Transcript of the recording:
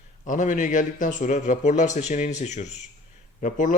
Ana menüye geldikten sonra raporlar seçeneğini seçiyoruz. Raporlar